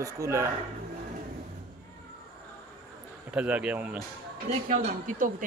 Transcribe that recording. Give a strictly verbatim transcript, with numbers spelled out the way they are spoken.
School है, अठा जा गया हूँ मैं। देखियो।